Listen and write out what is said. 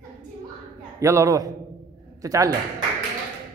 يلا روح تتعلم.